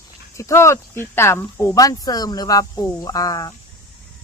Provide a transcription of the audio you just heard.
ที่โทรติดตามปู่บ้านเซิมหรือว่าปู่